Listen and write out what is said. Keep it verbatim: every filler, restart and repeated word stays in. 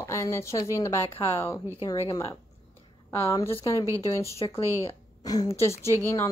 And it shows you in the back how you can rig them up. Uh, I'm just gonna be doing strictly just jigging on.